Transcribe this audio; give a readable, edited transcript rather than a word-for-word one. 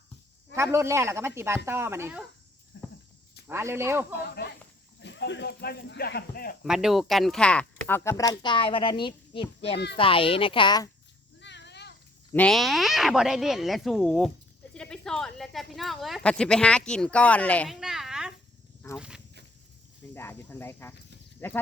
ขับรถแล้ว แล้วก็มาตีบานต่อมานี่ มาเร็วๆ มาดูกันค่ะ ออกกำลังกายวันละนิดจิตแจ่มใสนะคะ แหน่ บ่ได้เล่นและสู่ จะได้ไปสอนแล้วจ้ะพี่น้องเอ้ย พัดสิไปหากินก่อนแหละ แมงดา เอาแมงดาอยู่ทางใดคะ และ